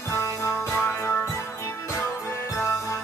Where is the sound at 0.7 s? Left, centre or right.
Left.